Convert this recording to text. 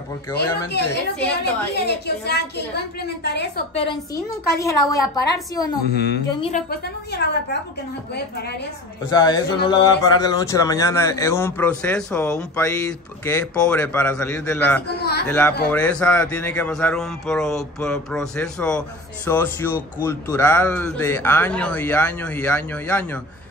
Porque obviamente... Es lo que yo les dije, de que, o sea, que iba a implementar eso, pero en sí nunca dije la voy a parar, ¿sí o no? Yo en mi respuesta no dije la voy a parar porque no se puede parar eso. O sea, eso no la va a parar de la noche a la mañana, es un proceso. Un país que es pobre, para salir de la pobreza tiene que pasar un proceso sociocultural de años y años y años y años.